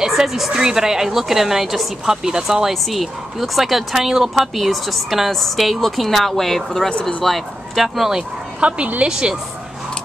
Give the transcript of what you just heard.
It says he's 3, but I look at him and I just see puppy. That's all I see. He looks like a tiny little puppy who's just gonna stay looking that way for the rest of his life. Definitely. Puppylicious.